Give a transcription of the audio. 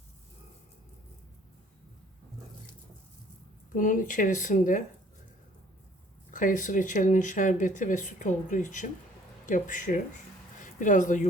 Bunun içerisinde kayısı reçelinin şerbeti ve süt olduğu için yapışıyor. Biraz da